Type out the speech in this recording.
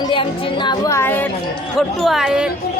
आमची नावं आहेत, फोटो आहेत.